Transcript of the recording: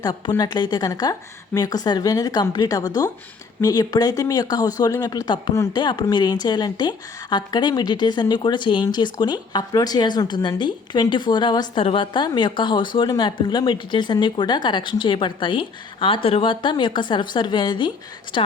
తప్పు ఉన్నట్లయితే కనుక మీ యొక్క సర్వే అనేది కంప్లీట్ అవ్వదు. ఎప్పుడైతే మీ యొక్క హౌస్ హోల్డింగ్ మ్యాప్లో తప్పులు ఉంటే అప్పుడు మీరు ఏం చేయాలంటే అక్కడే మీ డీటెయిల్స్ అన్నీ కూడా చేంజ్ చేసుకుని అప్లోడ్ చేయాల్సి ఉంటుందండి. 24 అవర్స్ తర్వాత మీ యొక్క హౌస్ హోల్డ్ మ్యాపింగ్లో మీ డీటెయిల్స్ అన్నీ కూడా కరెక్షన్ చేయబడతాయి. ఆ తరువాత మీ యొక్క సెల్ఫ్ సర్వే అనేది స్టార్ట్.